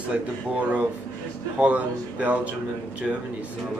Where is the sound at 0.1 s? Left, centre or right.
Right.